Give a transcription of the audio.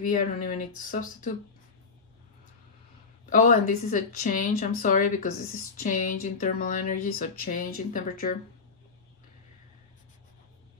I don't even need to substitute. Oh, and this is a change. I'm sorry, because this is change in thermal energy, so change in temperature.